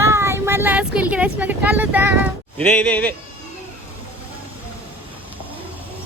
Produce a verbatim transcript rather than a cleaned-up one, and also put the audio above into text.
Bye, మళ్ళా స్కూల్కి వచ్చినాక కలుద్దాం. ఇదే ఇదే ఇదే.